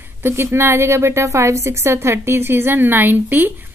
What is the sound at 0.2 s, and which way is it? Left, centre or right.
A woman's voice, right.